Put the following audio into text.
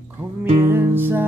Comienza.